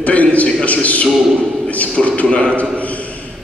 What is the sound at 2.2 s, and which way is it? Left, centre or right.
Speech, left.